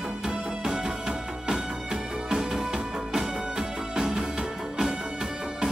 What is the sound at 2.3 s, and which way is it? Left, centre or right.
Music, centre.